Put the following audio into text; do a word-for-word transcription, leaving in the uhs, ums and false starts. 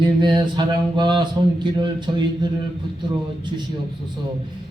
주님의 사랑과 손길을 저희들을 붙들어 주시옵소서.